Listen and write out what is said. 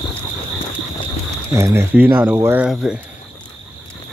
And if you're not aware of it,